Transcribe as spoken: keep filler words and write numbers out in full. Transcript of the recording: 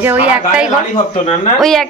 যে ওই একটাই ওই।